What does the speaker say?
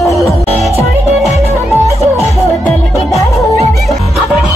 छोड़ के।